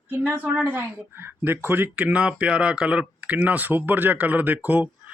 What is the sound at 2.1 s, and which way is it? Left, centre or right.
Speech, right.